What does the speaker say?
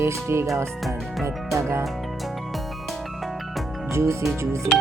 టేస్టీగా వస్తుంది, మెత్తగా జ్యూసీ జ్యూసీ.